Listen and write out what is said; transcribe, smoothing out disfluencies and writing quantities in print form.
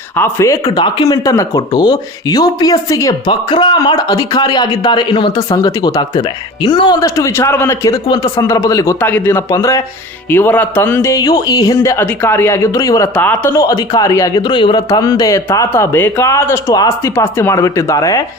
ಆ fake document ಅನ್ನ ಕೊಟ್ಟು UPSCಗೆ ಬಕ್ರಾ ಮಾಡಿ ಅಧಿಕಾರಿ ಆಗಿದ್ದಾರೆ ಎನ್ನುವಂಥ ಸಂಗತಿ ಗೊತ್ತಾಗ್ತಿದೆ. ಇನ್ನೂ ಒಂದಷ್ಟು ವಿಚಾರವನ್ನ ಕೆದಕುವಂತ ಸಂದರ್ಭದಲ್ಲಿ ಗೊತ್ತಾಗಿದ್ದೇನಪ್ಪ ಅಂದ್ರೆ, ಇವರ ತಂದೆಯೂ ಈ ಹಿಂದೆ ಅಧಿಕಾರಿಯಾಗಿದ್ರು, ಇವರ ತಾತನೂ ಅಧಿಕಾರಿಯಾಗಿದ್ರು. ಇವರ ತಂದೆ ತಾತ ಬೇಕಾದಷ್ಟು ಆಸ್ತಿ ಪಾಸ್ತಿ ಮಾಡಿಬಿಟ್ಟಿದ್ದಾರೆ.